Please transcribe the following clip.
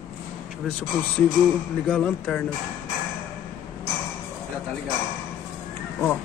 Deixa eu ver se eu consigo ligar a lanterna aqui. Já tá ligado. Ó.